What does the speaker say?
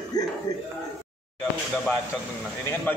Udah bacot bener. Ini kan baju.